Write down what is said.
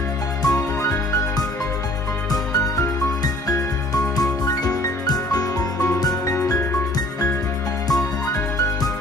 (no speech)